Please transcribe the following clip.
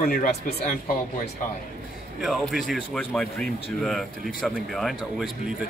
Erasmus and Paarl Boys High. Yeah, obviously it's always my dream to leave something behind. I always believe that.